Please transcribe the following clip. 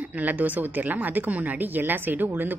நல்லா தோசை ஊற்றிடலாம். அதுக்கு முன்னாடி எல்லா சைடும் உளுந்து.